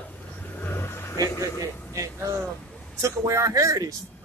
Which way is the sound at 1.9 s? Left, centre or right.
Right.